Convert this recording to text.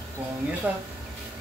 Con estas.